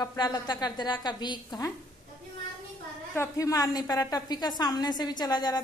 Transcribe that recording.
कपड़ा लत्ता कर दे रहा, कभी कहाँ टफी मार नहीं पा रहा, टफी का सामने से भी चला जा रहा।